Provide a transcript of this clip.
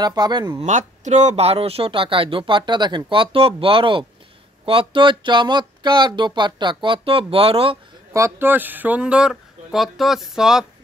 পাবেন মাত্র 1200 টাকায়। দোপাট্টা দেখেন কত বড়, কত চমৎকার দোপাট্টা, কত বড়, কত সুন্দর, কত সফট।